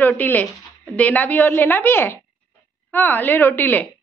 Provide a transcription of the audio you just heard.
रोटी ले, देना भी और लेना भी है। हाँ ले रोटी ले।